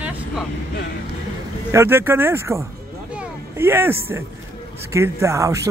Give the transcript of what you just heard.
Jel Dekaneško? Jeste. Skinite, a što